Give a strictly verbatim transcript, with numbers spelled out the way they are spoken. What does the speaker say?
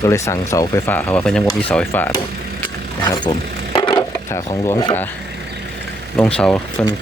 ก็เลยสั่งเสาไฟฟ้าเพราะว่าเพิ่นยังบ่มีเสาไฟฟ้า นะครับผม ถ้าของหลวงตา ลงเสาเพิ่น